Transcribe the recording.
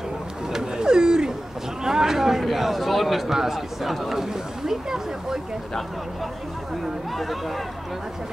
Se onnistuu. Mitä se oikeesti?